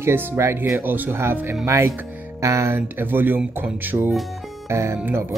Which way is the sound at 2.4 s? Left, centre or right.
Right.